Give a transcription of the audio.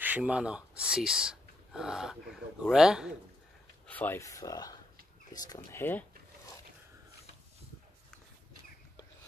Shimano Cis Rare 5 disc on here.